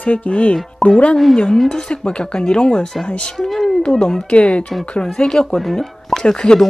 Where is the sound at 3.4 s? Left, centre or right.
Centre.